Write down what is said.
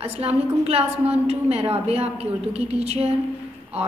अस्सलाम वालेकुम क्लास 1 2, मैं राबिया आपकी उर्दू की टीचर। और।